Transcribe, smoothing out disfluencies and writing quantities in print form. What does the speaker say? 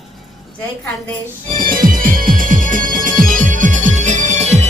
Jai Khandesh.